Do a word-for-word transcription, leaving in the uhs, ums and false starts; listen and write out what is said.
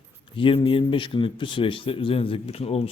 yirmi yirmi beş günlük bir süreçte üzerinizdeki bütün olumsuz